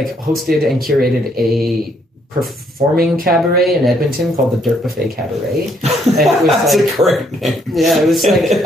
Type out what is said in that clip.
Hosted and curated a performing cabaret in Edmonton called the Dirt Buffet Cabaret. And it was like, That's a great name. Yeah, it was like